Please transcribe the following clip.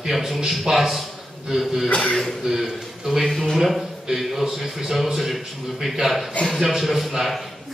Temos um espaço de leitura, ou seja, costumo brincar, se quisermos ser a FNAC.